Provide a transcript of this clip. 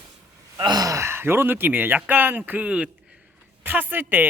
요런 느낌이에요. 약간 그 탔을 때.